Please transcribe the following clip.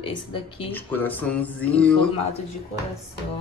Esse daqui. De coraçãozinho. Em formato de coração.